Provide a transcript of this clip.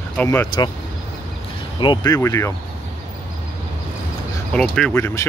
او مات. روبي ويليام، روبي ويليام ماشي.